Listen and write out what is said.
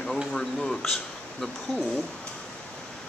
Overlooks the pool.